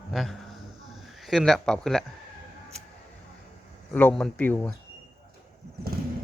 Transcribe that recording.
นะ ขึ้นแล้วปรับขึ้นแล้ว ลมมันปิว